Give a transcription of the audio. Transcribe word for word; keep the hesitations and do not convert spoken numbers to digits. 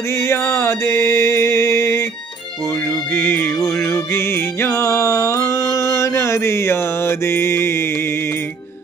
ഒഴുകി ഒഴുകി ഞാനറിയാതെ.